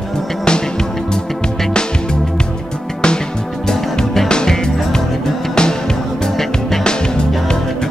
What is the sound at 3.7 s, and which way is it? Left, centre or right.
Music, centre.